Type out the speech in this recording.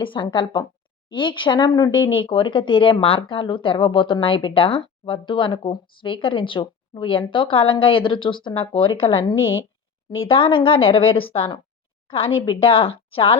సంకల్పం. ఈ క్షణం నుండి నీ కోరిక తీరే మార్గాలు తెరవబోతున్నాయి బిడ్డ. వద్దు అనుకు, స్వీకరించు. నువ్వు ఎంతో కాలంగా ఎదురు చూస్తున్న కోరికలన్నీ నిదానంగా నెరవేరుస్తాను. కానీ బిడ్డ, చాలా.